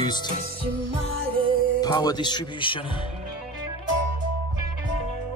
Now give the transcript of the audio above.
Power distribution.